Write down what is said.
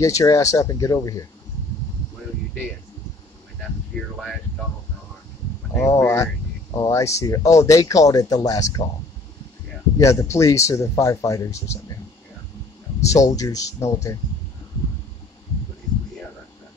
Get your ass up and get over here. Well, you did. I mean, that was your last call to arms. When they Oh, I see. Oh, they called it the last call. Yeah. Yeah, the police or the firefighters or something. Yeah. Soldiers, military. But yeah, that's